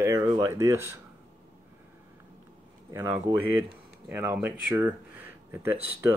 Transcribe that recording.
Arrow like this, and I'll go ahead and I'll make sure that that stuff.